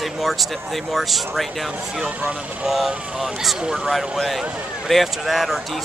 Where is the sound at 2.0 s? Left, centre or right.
Centre.